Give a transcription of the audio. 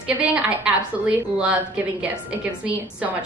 Giving. I absolutely love giving gifts. It gives me so much